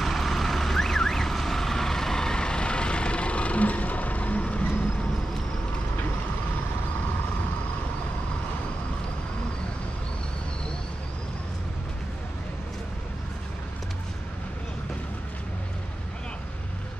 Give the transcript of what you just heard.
(no speech)